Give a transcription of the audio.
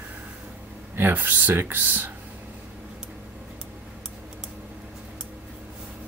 F6.